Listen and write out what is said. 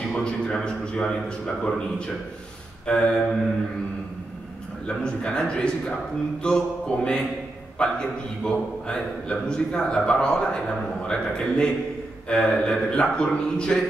Ci concentriamo esclusivamente sulla cornice. La musica analgesica appunto come palliativo, la musica, la parola e l'amore, perché la cornice.